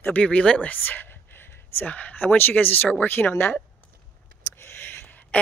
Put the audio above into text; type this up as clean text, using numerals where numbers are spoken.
They'll be relentless. So I want you guys to start working on that.